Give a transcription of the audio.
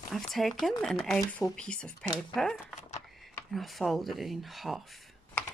I've taken an A4 piece of paper and I folded it in half.